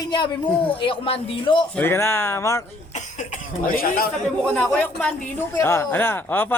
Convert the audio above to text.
Sabi mu, e ku mandilo. Uwi ka na, Mark. Ali, sabi mu kanaku, e ku mandilo, pero Ano? O, pa.